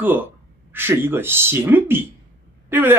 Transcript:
是一个新币，对不对？